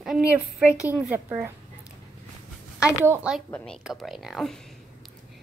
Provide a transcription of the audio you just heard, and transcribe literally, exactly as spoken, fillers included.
I need a freaking zipper. I don't like my makeup right now.